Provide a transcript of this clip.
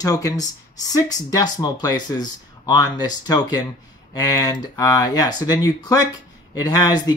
tokens, 6 decimal places on this token. And yeah, so then you click, it has the